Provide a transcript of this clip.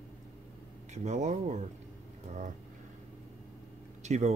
Camillo or Tevo